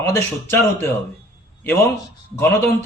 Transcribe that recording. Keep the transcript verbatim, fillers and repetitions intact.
আমাদের সোচ্চার হতে হবে এবং গণতন্ত্র।